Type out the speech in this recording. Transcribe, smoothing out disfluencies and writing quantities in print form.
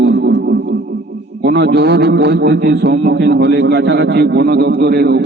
কোনো জরুরি পরিস্থিতির সম্মুখীন হলে কাছাকাছি বন দপ্তরের।